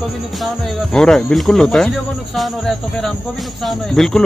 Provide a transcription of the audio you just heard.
को भी नुकसान होएगा। हो रहा है, बिल्कुल होता है। मछलियों को नुकसान हो रहा है तो फिर हमको भी नुकसान होएगा। बिल्कुल।